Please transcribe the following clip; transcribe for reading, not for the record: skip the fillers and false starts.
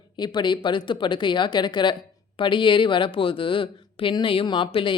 இப்படி படுத்து படுக்கையாக கிடக்கிற. படியேறி வரப்போது பெண்ணையும் மாப்பிள்ளை.